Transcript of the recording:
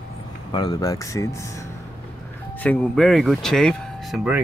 Part of the back seats. It's in very good shape. It's in very